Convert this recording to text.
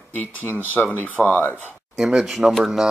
1875. Image number 9.